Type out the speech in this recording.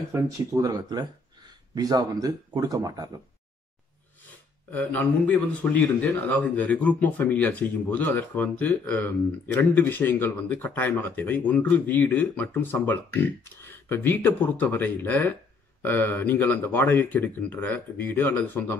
French தூதரகத்தில் visa வந்து கொடுக்க மாட்டார்கள். நான் முன்பே வந்து சொல்லியிருந்தேன், அதாவது இந்த ரெக்ரூப்மெண்ட் ஃபெமிலியா செய்யும் போது அதற்கு வந்து இரண்டு விஷயங்கள் வந்து கட்டாயமாக தேவை. ஒன்று வீடு மற்றும் சம்பளம். இப்போ வீட்டை பொறுத்தவரையில நீங்கள் அந்த வாடகைக்கு எடுக்கின்ற வீடு அல்லது சொந்தமாக.